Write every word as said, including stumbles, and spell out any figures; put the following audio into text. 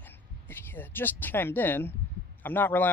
If you just chimed in, I'm not relying.